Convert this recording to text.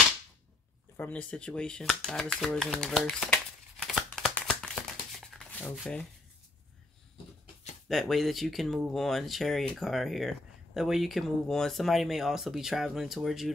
from this situation. Five of Swords in reverse. Okay. That way that you can move on. The Chariot card here. That way you can move on. Somebody may also be traveling towards you.